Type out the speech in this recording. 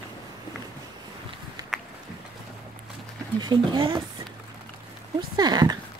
Anything else? What's that?